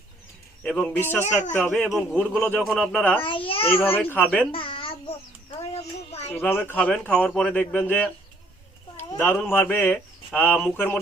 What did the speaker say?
এবং বিশ্বাস রাখতে হবে। এবং গুড়গুলো যখন আপনারা এইভাবে খাবেন, খাওয়ার পরে দেখবেন যে দারুণভাবে মুখের মধ্যে।